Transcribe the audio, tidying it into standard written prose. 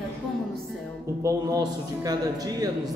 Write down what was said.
Como no céu. O pão nosso de cada dia nos